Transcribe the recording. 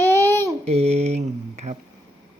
ง เองครับ